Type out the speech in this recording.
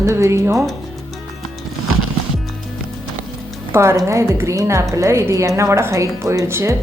வந்து விரியும். பாருங்கள், இது க்ரீன் ஆப்பிள். இது என்னை விட ஹைட் போயிடுச்சு.